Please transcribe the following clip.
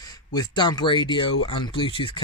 With DAB radio and Bluetooth.